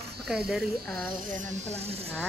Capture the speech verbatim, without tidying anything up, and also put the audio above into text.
Oke, dari uh, layanan pelanggan.